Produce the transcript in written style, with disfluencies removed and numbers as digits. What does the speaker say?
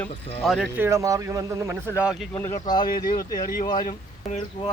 ആ രക്ഷയുടെ മാർഗം എന്തെന്ന് മനസ്സിലാക്കിക്കൊണ്ട് കർത്താവെ, ദൈവത്തെ അറിയുവാനും കേൾക്കുവാനും.